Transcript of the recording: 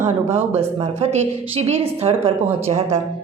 મહાનુભાવો બસ મારફતે શિબિર સ્થળ પર પહોંચ્યા હતા.